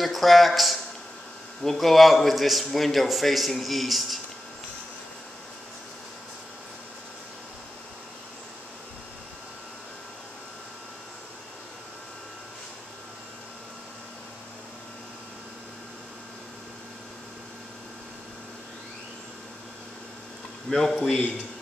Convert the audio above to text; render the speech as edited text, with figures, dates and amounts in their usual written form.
The cracks will go out with this window facing east. Milkweed.